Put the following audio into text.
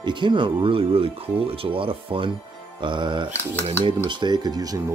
It came out really, really cool. It's a lot of fun. When I made the mistake of using the